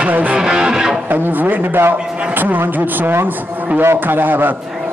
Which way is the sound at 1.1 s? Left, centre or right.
Right.